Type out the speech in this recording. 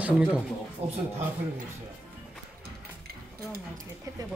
없습니다. 없어요. 다 팔리고 있어요. 그러면 어떻게 택배.